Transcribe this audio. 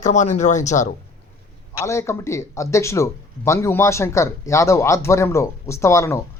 కార్యక్రమాన్ని నిర్వహించారు. ఆలయ కమిటీ అధ్యక్షులు బంగి ఉమాశంకర్ యాదవ్ ఆధ్వర్యంలో ఉత్సవాలను.